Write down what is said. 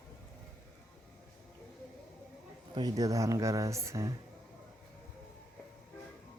পাশ দিয়ে ধান গাড়া আছে।